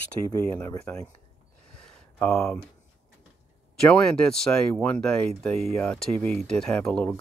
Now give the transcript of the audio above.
TV and everything. Joanne did say one day the TV did have a little